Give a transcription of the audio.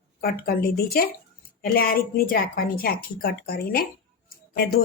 Cut કરી લીધી છે. એટલે આ રીતની જ રાખવાની છે, આખી કટ કરીને. ધોઈ.